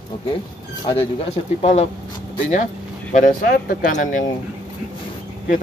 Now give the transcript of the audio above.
Oke, ada juga safety valve. Artinya pada saat tekanan yang kita